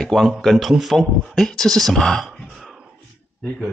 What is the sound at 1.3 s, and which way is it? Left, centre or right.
Speech, centre.